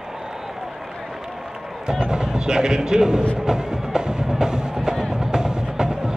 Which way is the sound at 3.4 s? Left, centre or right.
Centre.